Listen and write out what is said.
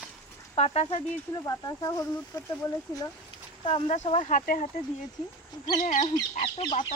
বাতাসা দিয়েছিল, বাতাসা হলুদ করতে বলেছিল, তো আমরা সবাই হাতে হাতে দিয়েছি। এখানে এত বাতাসা।